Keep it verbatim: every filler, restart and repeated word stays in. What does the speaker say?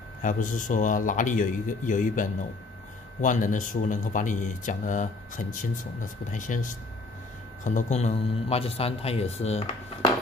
而不是说哪里有一个有一本万能的书能够把你讲得很清楚，那是不太现实。很多功能，Magic 三它也是。